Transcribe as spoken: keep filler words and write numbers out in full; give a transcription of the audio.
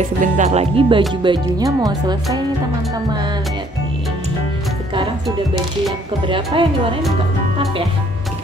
Sebentar lagi baju-bajunya mau selesai nih teman-teman. Lihat nih. Sekarang sudah baju yang keberapa yang diwarnain? Keempat ya.